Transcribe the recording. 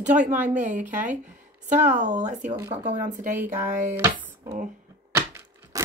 Don't mind me, okay? So let's see what we've got going on today, guys. Oh.